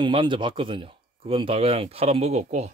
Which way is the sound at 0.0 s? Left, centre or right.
Centre.